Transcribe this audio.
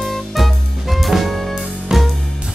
(no speech)